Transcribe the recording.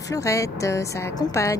Fleurette, sa compagne.